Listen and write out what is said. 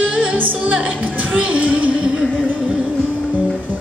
Just like a prayer.